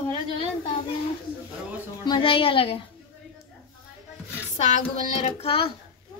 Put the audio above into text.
जो है तापने में मजा ही अलग है। साग उबलने रखा।